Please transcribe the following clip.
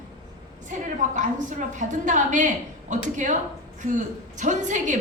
세례를 받고 안수를 받은 다음에 어떻게 해요? 그 전 세계.